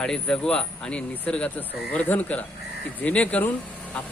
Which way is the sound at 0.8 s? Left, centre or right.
Left.